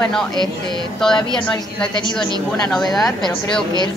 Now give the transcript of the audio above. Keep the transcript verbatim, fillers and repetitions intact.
Bueno, este, todavía no he, no he tenido ninguna novedad, pero creo que él